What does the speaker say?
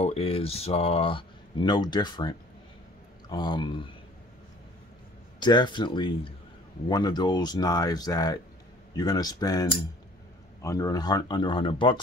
Is no different. Definitely one of those knives that you're gonna spend under $100.